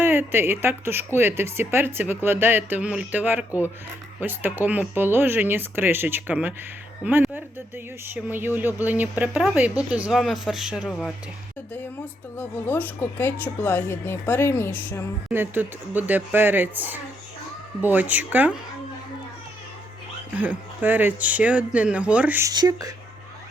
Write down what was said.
І так тушкуєте всі перці, викладаєте в мультиварку ось в такому положенні з кришечками. У мене тепер додаю ще мої улюблені приправи і буду з вами фарширувати. Додаємо столову ложку кетчуп лагідний, перемішуємо. У мене тут буде перець бочка, перець ще один горщик.